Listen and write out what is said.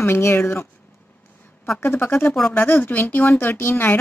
நம்ம இங்கே எழுதுகிறோம். பக்கத்து பக்கத்தில் போடக்கூடாது, அது 21 13 ஆகிடும்.